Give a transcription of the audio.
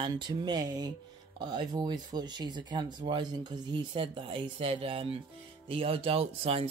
And to me, I've always thought she's a Cancer rising, because he said that. He said the adult sign.